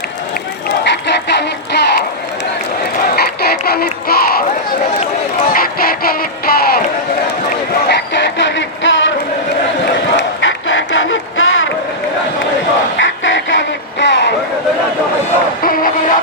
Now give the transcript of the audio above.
একটা একটা মিথ্যা, একটা একটা মিথ্যা, একটা একটা মিথ্যা, একটা একটা মিথ্যা, একটা একটা মিথ্যা, একটা একটা মিথ্যা।